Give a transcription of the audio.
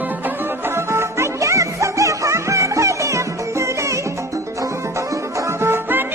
(no speech)